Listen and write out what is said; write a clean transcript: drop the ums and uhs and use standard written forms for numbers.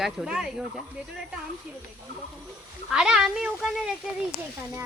ভেতরে একটা আম ছিল দেখলাম তখন। আরে আমি ওখানে রেখে দিয়েছি এখানে।